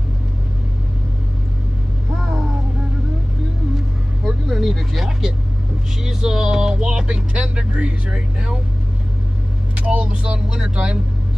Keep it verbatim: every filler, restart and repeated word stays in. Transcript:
We're gonna need a jacket. She's a whopping ten degrees right now. All of a sudden, wintertime.